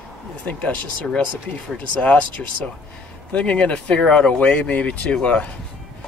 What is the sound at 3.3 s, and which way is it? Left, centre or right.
Speech, left.